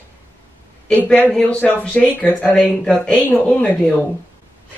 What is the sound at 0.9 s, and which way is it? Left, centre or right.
Speech, centre.